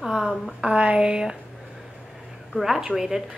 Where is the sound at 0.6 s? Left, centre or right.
Right.